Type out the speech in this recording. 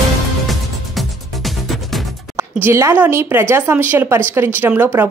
జిల్లాలోని ప్రజా సమస్యలు పరిష్కరించడంలో